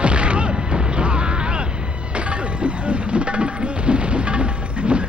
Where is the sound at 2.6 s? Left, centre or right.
Right.